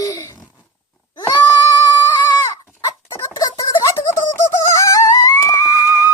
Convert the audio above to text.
으아! 아, 뜨거, 뜨거, 뜨거, 뜨거, 뜨거, 뜨거, 뜨거.